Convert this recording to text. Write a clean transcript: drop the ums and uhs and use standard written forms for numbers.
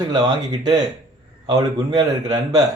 வாங்கிக்கிட்டு அவளுக்கு உண்மையால் இருக்கிற அன்பை.